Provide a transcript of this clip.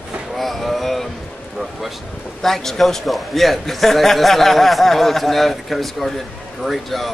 Wow, Rough question. Thanks, Coast Guard. Yeah, that's what I want the public to know. The Coast Guard did a great job.